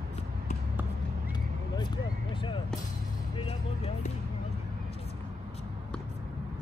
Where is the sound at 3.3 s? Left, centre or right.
Left.